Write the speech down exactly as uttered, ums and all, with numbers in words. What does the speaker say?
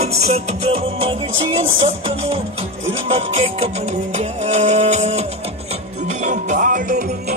சத்தமும் மகிழ்ச்சியின் சத்தமும் திரும்ப கேட்க பண்ணுங்க. துதியும் பாடலும்.